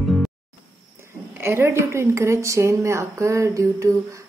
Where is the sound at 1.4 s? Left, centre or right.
Right.